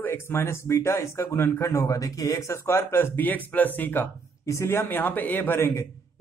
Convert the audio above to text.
X minus beta इसका गुणनखंड होगा। देखिए x square plus b x plus c का, इसीलिए हम यहाँ पे ए भरेंगे।